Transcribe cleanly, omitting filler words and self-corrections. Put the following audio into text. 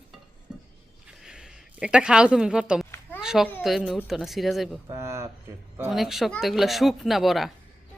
একটা খাও তুমি প্রথম। শক্ত, এমনি উঠতো না, ছিঁড়ে যাইব। অনেক শক্ত এগুলা, শুকনা বড়া।